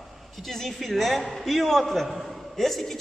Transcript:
Kitzinho filé. E outra, esse kit.